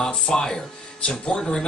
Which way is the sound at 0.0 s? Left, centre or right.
Centre.